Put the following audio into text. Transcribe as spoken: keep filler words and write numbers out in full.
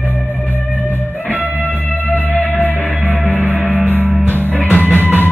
(no speech)